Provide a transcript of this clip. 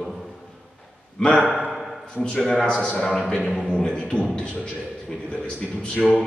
Ma funzionerà se sarà un impegno comune di tutti i soggetti, quindi delle istituzioni,